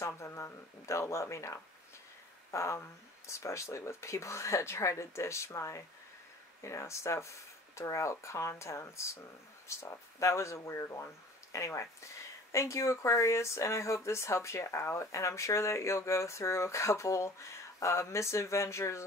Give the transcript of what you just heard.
Something, then they'll let me know. Especially with people that try to dish my, you know, stuff throughout contents and stuff. That was a weird one. Anyway, thank you, Aquarius, and I hope this helps you out. And I'm sure that you'll go through a couple misadventures.